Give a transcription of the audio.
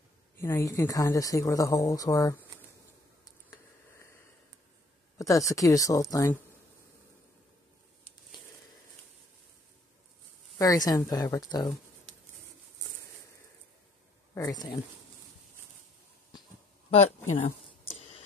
You know, you can kind of see where the holes were. But that's the cutest little thing. Very thin fabric, though. Very thin. But, you know.